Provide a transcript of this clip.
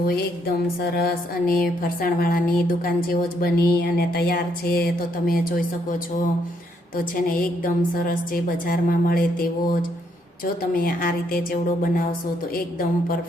એકદમ સરસ અને ફરસાણવાળાની દુકાન જેવો જ બની અને તૈયાર છે. તો તમે જોઈ શકો છો, તો છે ને એકદમ સરસ, જે બજારમાં મળે તેવો જ. જો તમે આ રીતે ચેવડો બનાવશો તો એકદમ પરફેક્ટ.